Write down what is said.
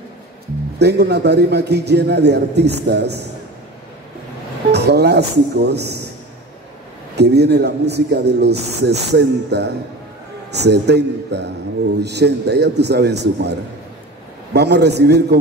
Tengo una tarima aquí llena de artistas clásicos, que viene la música de los 60, 70, 80, ya tú sabes sumar. Vamos a recibir con